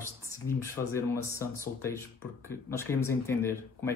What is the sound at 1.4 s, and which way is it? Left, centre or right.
Speech, centre.